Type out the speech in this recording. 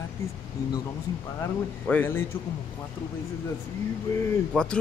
Gratis y nos vamos sin pagar, güey. Güey. Ya le he hecho como 4 veces así, güey. ¿4